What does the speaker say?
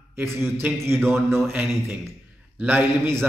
if you think you don't know anything. लाइल्मी।